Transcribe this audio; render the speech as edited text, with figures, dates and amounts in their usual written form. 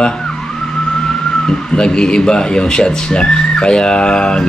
Nag-iiba yung shots niya. Kaya.